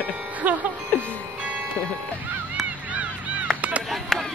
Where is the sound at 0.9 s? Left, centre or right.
Left.